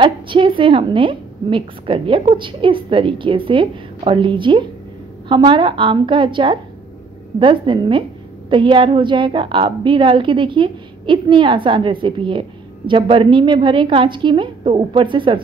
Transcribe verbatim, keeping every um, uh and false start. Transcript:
अच्छे से हमने मिक्स कर लिया कुछ इस तरीके से। और लीजिए, हमारा आम का अचार दस दिन में तैयार हो जाएगा। आप भी डाल के देखिए, इतनी आसान रेसिपी है। जब बरनी में भरें कांच की में तो ऊपर से सरसों।